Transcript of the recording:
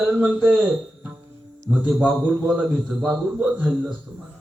म्हणते मग ते बागुल बोला भीत बागुल बोल झालेलं असतो मला.